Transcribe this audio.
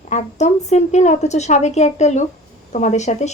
একদম সিম্পল অথচ সাবেকি একটা লুক তোমাদের সাথে।